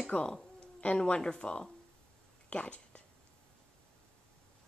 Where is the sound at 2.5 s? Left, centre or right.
Left.